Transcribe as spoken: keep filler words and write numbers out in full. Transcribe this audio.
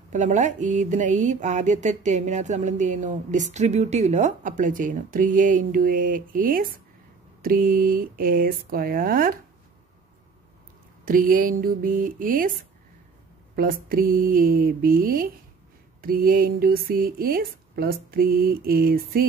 അപ്പോൾ നമ്മൾ ഈ ഇതിന് ഈ ആദ്യത്തെ ടേമിനകത്ത് നമ്മൾ എന്ത് ചെയ്യുന്നു? Distributive law apply ചെയ്യുന്നു. Three a into a is three a square, three a into b is plus three a b, three a into c is plus three a c.